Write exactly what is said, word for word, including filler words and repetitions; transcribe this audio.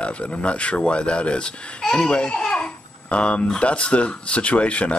And I'm not sure why that is. Anyway, um, that's the situation.